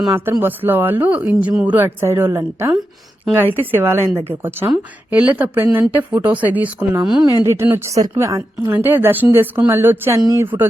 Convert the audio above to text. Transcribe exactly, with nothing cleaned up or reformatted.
మాత్రం బస్సులో వాళ్ళు వింజమూరు అటు సైడ్ వాళ్ళంట. ఇంకా అయితే శివాలయం దగ్గరకు వచ్చాం. వెళ్ళేటప్పుడు ఏంటంటే ఫొటోస్ అవి తీసుకున్నాము. మేము రిటర్న్ వచ్చేసరికి, అంటే దర్శనం చేసుకుని మళ్ళీ వచ్చి అన్ని ఫోటో.